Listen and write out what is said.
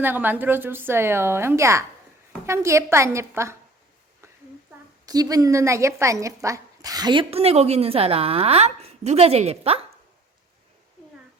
누나가 만들어줬어요. 형기야, 형기 예뻐 안 예뻐? 기분 누나 예뻐 안 예뻐? 다 예쁘네 거기 있는 사람. 누가 제일 예뻐?